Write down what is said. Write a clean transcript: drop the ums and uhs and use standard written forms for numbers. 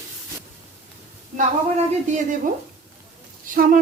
নামাবার আগে দিয়ে দেব সামান্য।